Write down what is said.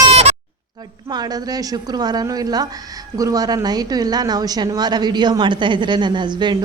Cut ಮಾಡಿದ್ರೆ ಶುಕ್ರವಾರನೂ ಇಲ್ಲ, ಗುರುವಾರ ನೈಟು ಇಲ್ಲ. ನಾವು ಶನಿವಾರ ವಿಡಿಯೋ ಮಾಡ್ತಾಯಿದ್ರೆ ನನ್ನ ಹಸ್ಬೆಂಡು.